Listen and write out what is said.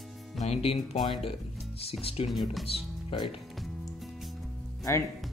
19.62 newtons, right? And